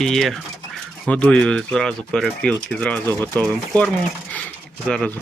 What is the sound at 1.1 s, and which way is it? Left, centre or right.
Speech, centre.